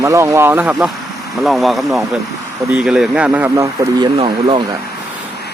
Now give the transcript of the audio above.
มาลองวาวนะครับเนาะมาลองวาวกับน้องเพิ่นพอดีก็เลิกงานนะครับเนาะพอดีเห็นน้องเพิ่นลองกะ